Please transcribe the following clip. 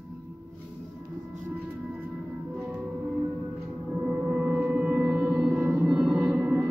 (no speech)